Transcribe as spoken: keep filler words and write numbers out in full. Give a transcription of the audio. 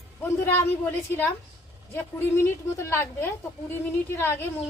বন্ধুরা, আমি বলেছিলাম যে কুড়ি মিনিট মতো লাগবে, তো কুড়ি মিনিটের আগে মোমো।